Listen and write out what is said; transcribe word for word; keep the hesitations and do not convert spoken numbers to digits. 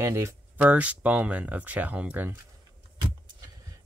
And a first Bowman of Chet Holmgren.